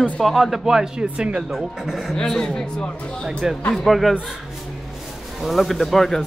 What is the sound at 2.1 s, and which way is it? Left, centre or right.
Speech, centre.